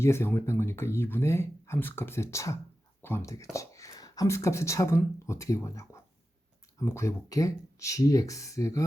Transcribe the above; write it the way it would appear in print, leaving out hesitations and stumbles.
2에서 0을 뺀 거니까 2분의 함수값의 차 구하면 되겠지. 함수값의 차분 어떻게 구하냐고. 한번 구해볼게. gx가